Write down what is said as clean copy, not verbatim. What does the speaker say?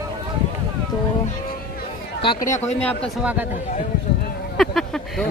तो काकड़िया खोई में आपका स्वागत है।